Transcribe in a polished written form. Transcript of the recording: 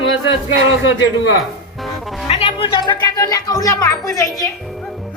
મસજ કરો છો જેઠુભા? અરે હું તને કહેતો લે, કહું લે, માપી દઈએ.